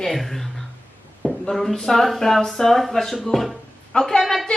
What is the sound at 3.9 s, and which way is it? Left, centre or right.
Speech, left.